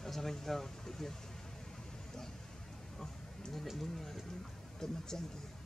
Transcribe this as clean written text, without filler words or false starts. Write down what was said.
Sao mình vào tự nhiên? Nên lại nhúng. Tôi mất chân thì.